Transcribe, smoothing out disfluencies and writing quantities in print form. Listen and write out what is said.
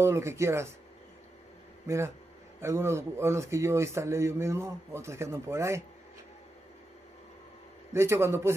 Lo que quieras. Mira, algunos unos que yo instalé yo mismo, otros que andan por ahí. De hecho, cuando puse